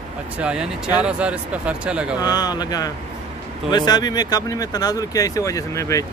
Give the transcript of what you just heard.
अच्छा, यानी 4000 इस पर खर्चा लगा हुआ है। हाँ लगा है। तो वैसे अभी मैं कंपनी में तनाजुल किया, इसी वजह से मैं बेच।